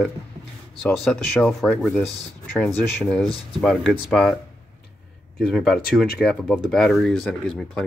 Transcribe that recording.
So I'll set the shelf right where this transition is. It's about a good spot. Gives me about a 2-inch gap above the batteries, and it gives me plenty.